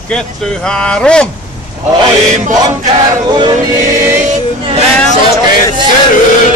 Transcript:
2, 3! Ha én bankár volnék, nem csak egyszer.